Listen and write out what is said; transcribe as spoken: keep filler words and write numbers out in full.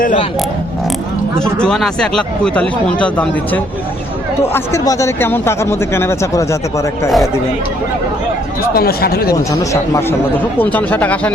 দর্শক, জোয়ান আছে, এক লাখ পঁয়তাল্লিশ পঞ্চাশ দাম দিচ্ছে। তো আজকের বাজারে কেমন টাকার মধ্যে কেনা বেচা করা যেতে পারে, একটা আইডিয়া দিবেন। পঞ্চান্ন ষাট হলে। পঞ্চান্ন ষাট, মার্শাল্লাহ। দর্শক, পঞ্চান্ন ষাট টাকা আশা।